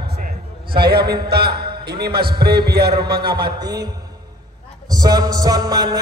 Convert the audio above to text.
Saya minta ini Mas Bre biar mengamati son-son mana.